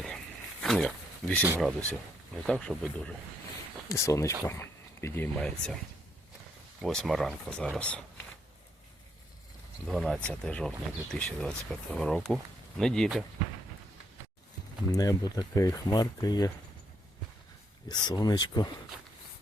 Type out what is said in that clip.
Ну як, 8 градусів. Не так, щоб дуже. І сонечко підіймається. Восьма ранку зараз. 12 жовтня 2025 року. Неділя. Небо таке, і хмарка є. І сонечко.